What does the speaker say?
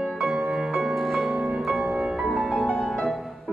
(no speech)